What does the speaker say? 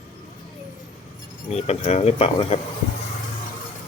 มีปัญหาหรือเปล่านะครับ